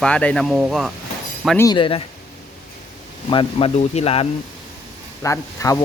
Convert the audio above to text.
ฟ้าไดนาโมก็ มานี่เลยนะ มาดูที่ร้านถาว